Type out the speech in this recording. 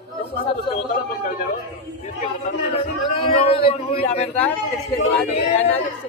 Los que votaron por Calderón, si es que votaron. No, la verdad es que a nadie se